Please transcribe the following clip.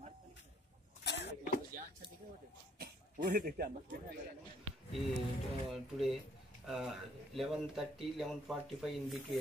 Today 11:30, 11:45 in between.